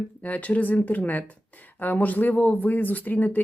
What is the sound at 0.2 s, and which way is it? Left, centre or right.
Speech, left.